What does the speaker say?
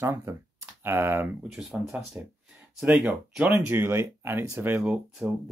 Anthem, which was fantastic. So there you go, John and Julie, and it's available till the